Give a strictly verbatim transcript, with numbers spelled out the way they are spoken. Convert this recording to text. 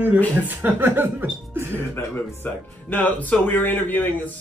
That movie sucked. No, so we were interviewing.